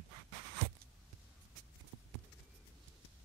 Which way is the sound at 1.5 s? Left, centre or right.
Right.